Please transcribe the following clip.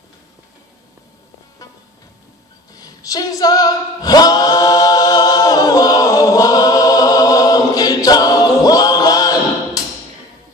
She's a honky-tonk woman.